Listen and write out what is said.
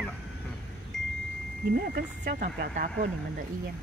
你没有跟校长表达过你们的意愿？